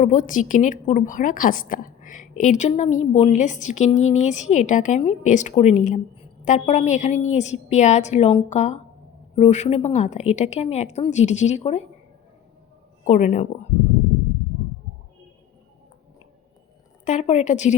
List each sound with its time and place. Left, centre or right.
0.0 s a woman's voice: left
13.1 s a woman's voice: left
17.1 s a woman's voice: left